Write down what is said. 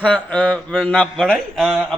না বাড়াই।